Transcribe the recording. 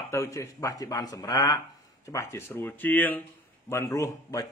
ទៅច្បាស់ជាបានសម្រាក ច្បាស់ជាស្រួលជាងបានរស់បើ។